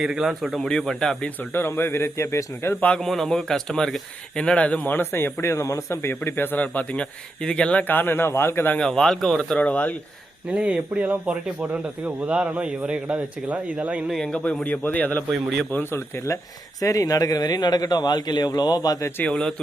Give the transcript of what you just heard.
இருக்கலாம்னு சொல்லிட்டு முடிவு பண்ணிட்டேன் அப்படின்னு சொல்லிட்டு ரொம்ப விரக்தியாக பேசணும். அது பார்க்கும்போது நமக்கு கஷ்டமாக இருக்குது. என்னடா இது மனுஷன் எப்படி அந்த மனுஷன் இப்போ எப்படி பேசுகிறாரு பார்த்தீங்க. இதுக்கெல்லாம் காரணம் என்ன? வாழ்க்கை தாங்க. வாழ்க்கை ஒருத்தரோட வாழ்க்கை நிலையை எப்படியெல்லாம் புரட்டி போடுன்றதுக்கு உதாரணம் இவரே கூட வச்சுக்கலாம். இதெல்லாம் இன்னும் எங்கே போய் முடிய போகுது, எதில் போய் முடிய போகுதுன்னு சொல்லி தெரியல. சரி, நடக்கிற வரையும் நடக்கட்டும். வாழ்க்கையில் எவ்வளவோ பார்த்தாச்சு, எவ்வளோ.